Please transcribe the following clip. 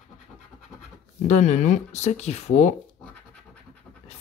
Donne-nous ce qu'il faut.